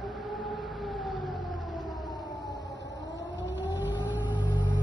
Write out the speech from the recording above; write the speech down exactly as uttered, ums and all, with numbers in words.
(no speech)